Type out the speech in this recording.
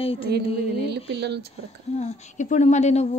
8 నెలలు పిల్లల్ని చూడక. ఇప్పుడు మళ్ళీ నువ్వు.